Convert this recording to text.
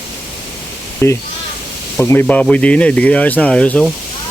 Pag may baboy din eh, di kaya ayos na ayos oh.